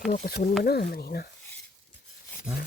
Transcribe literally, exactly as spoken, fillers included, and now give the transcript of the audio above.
หัวกระสุนมาเนาะมันนี่เนาะ